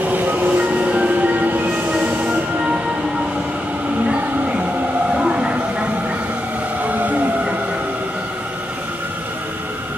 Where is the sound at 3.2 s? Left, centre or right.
Right.